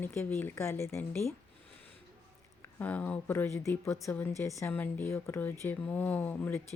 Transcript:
వీలు కాలేదండి. ఒకరోజు దీపోత్సవం చేసామండి, ఒకరోజేమో.